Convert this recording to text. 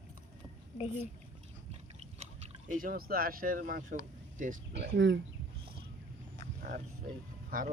দেখি। এই সমস্ত হাঁসের মাংস টেস্ট লাগে। আর এই।